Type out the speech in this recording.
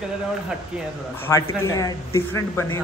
Colour और हटके हैं, थोड़ा हटके हैं, डिफरेंट बने।